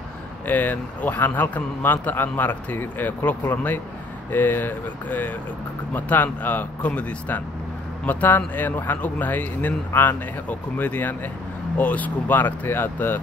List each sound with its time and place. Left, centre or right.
0.5 s speech: left
4.3 s speech: left